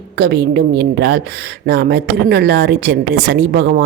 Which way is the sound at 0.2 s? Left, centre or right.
Right.